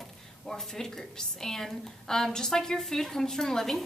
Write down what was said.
Or food groups. And just like your food comes from living